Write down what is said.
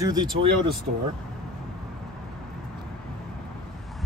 To the Toyota store.